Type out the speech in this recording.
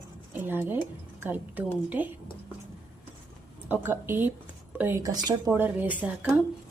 ఇలాగే కలుపుతూ ఉంటే ఈ కస్టర్డ్ పౌడర్ వేసాక.